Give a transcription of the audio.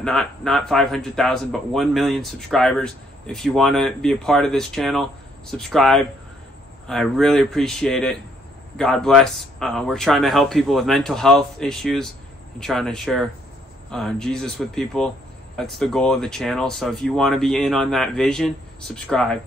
Not 500,000, but 1 million subscribers. If you want to be a part of this channel, subscribe. I really appreciate it. God bless. We're trying to help people with mental health issues and trying to share Jesus with people. That's the goal of the channel. So if you want to be in on that vision, subscribe.